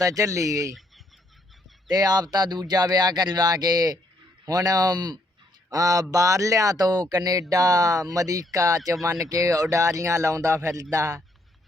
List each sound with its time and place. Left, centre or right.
0.0 s speech: right
0.7 s chicken: centre
1.9 s speech: right
5.7 s speech: right